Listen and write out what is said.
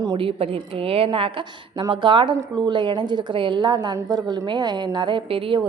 முடிவு பண்ணியிருக்கேன். ஏன்னாக்கா நம்ம கார்டன் குழுவில் இணைஞ்சிருக்கிற எல்லா நண்பர்களுமே நிறைய பெரிய ஒரு.